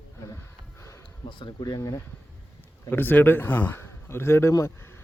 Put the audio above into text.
അങ്ങനെ മസനഗുഡി അങ്ങനെ ഒരു സൈഡ്.